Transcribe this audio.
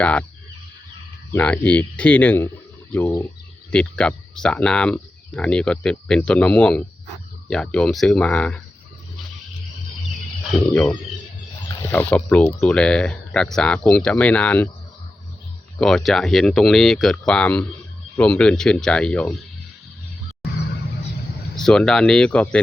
กาศ นะอีกที่หนึ่งอยู่ติดกับสระน้ำอันนี้ก็เป็นต้นมะม่วง ญาติโยมซื้อมา โยม เราก็ปลูกดูแลรักษาคงจะไม่นาน ก็จะเห็นตรงนี้เกิดความร่มรื่นชื่นใจโยม ส่วนด้านนี้ก็เป็น